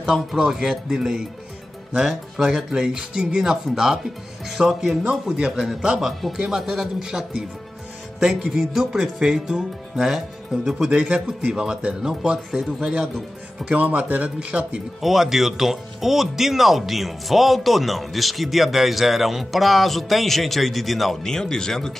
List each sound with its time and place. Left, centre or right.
0.0 s speech: centre
10.9 s speech: right
12.1 s speech: centre
13.7 s speech: right
15.0 s speech: centre
21.2 s speech: centre